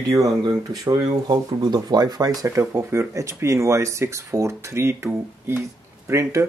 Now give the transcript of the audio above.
Video I'm going to show you how to do the Wi-Fi setup of your HP Envy 6432 ePrinter.